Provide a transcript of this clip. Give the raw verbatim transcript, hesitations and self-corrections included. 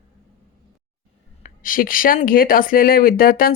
शिक्षण घेत असलेल्या विद्यार्थ्यां.